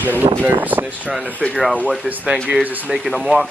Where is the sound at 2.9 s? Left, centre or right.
Centre.